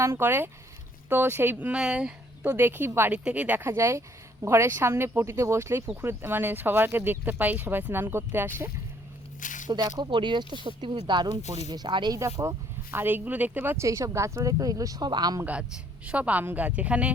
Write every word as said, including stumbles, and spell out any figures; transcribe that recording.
করে। তো সেই তো দেখি বাড়ির থেকেই দেখা যায়, ঘরের সামনে পটিতে বসলেই পুকুরে মানে সবাইকে দেখতে পাই, সবাই স্নান করতে আসে। তো দেখো পরিবেশটা সত্যি খুবই দারুণ পরিবেশ। আর এই দেখো, আর এইগুলো দেখতে পাচ্ছ, এইসব গাছগুলো দেখতে, এগুলো সব আম গাছ, সব আম গাছ এখানে।